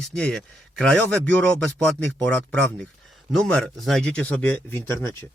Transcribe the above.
Istnieje Krajowe Biuro Bezpłatnych Porad Prawnych. Numer znajdziecie sobie w internecie.